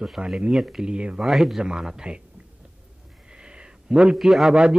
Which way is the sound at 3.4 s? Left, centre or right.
Centre.